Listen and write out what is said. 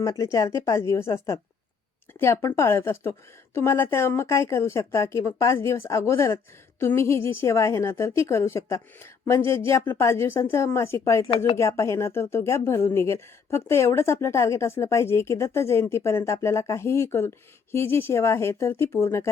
नियमातले 4 ते 5 दिवस असतात, ते आपण पाळत असतो. तुम्हाला त्या मग काय करू शकता की मग 5 दिवस अगोदरच तुम्ही ही जी सेवा आहे ना तर ती करू शकता. म्हणजे जे आपलं 5 दिवसांचा मासिक पाळीतला जो गॅप आहे ना तर तो गॅप भरून निघेल. फक्त एवढंच आपलं टार्गेट असलं पाहिजे की दत्त जयंतीपर्यंत आपल्याला काहीही करून ही जी सेवा आहे तर ती पूर्ण.